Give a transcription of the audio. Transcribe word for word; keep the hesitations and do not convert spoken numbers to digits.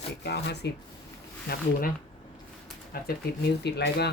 สี่เก้าห้าสิบ นับดูนะ อาจจะติดนิ้วติดอะไรบ้าง